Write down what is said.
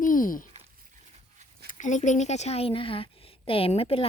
นี่ อันเล็กๆนี่ก็ใช่นะคะ แต่ไม่เป็นไร